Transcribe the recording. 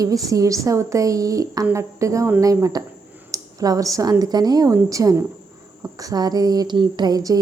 ఇవి సీడ్స్ అవుతాయి అన్నట్టుగా ఉన్నాయన్నమాట ఫ్లవర్స్, అందుకనే ఉంచాను. ఒకసారి వీటిని ట్రై.